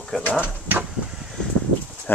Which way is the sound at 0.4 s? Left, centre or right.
Right.